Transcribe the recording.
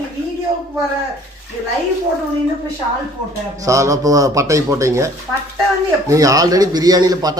வீடியோவுக்கு வர லைவ் போடணும்னு இப்போ ஷால் போட்டேன். சால் அப்போ பட்டை போட்டீங்க. பட்டை வந்து நீங்கள் ஆல்ரெடி பிரியாணியில் பட்டை.